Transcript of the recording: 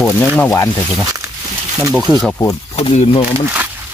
พดยังมาหวานแต่พุ่นเนาะ มันบ่คือข้าวโพดคนอื่นเนาะ มัน